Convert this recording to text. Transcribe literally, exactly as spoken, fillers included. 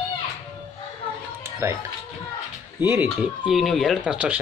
Right. ಈ ರೀತಿ ಈಗ ನೀವು ಎರಡು ಕನ್ಸ್ಟ್ರಕ್ಷನ್.